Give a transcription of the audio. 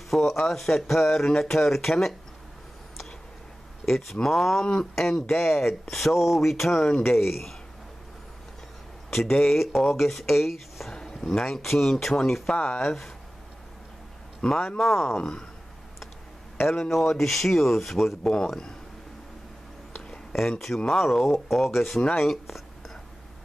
For us at Per Neter Kemet, it's Mom and Dad Soul Return Day. Today, August 8th, 1925, my mom, Eleanor DeShields, was born. And tomorrow, August 9th,